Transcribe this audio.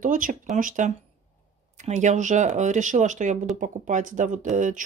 Потому что я уже решила, что я буду покупать, да, вот.